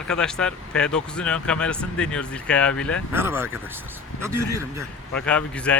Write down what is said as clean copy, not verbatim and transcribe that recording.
Arkadaşlar, P9'un ön kamerasını deniyoruz İlkay abiyle. Merhaba arkadaşlar. Hadi yürüyelim, gel. Bak abi, güzel.